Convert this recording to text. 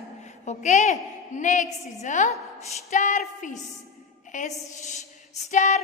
Okay, next is a starfish. S star.